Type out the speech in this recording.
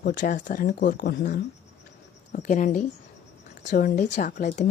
Support చేస్తారని కోరుకుంటున్నాను. ఓకేనండి. చూడండి, చేపలు అయితే.